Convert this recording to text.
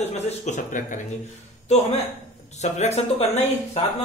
उसमें से इसको सब्ट्रैक्ट करेंगे। तो हमें सब्ट्रैक्शन तो करना ही, साथ में।